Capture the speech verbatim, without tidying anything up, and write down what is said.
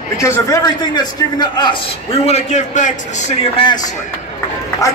Because of everything that's given to us, we want to give back to the city of Massillon. I